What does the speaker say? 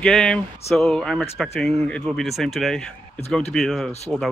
Game, so I'm expecting it will be the same today. It's going to be a sold out.